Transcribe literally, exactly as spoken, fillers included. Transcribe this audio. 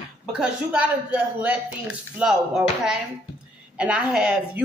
Because you gotta just let things flow, okay? And I have you.